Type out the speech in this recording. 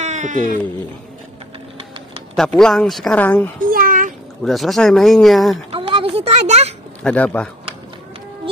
Oke. Kita pulang sekarang. Iya. Udah selesai mainnya. Habis itu ada? Ada apa?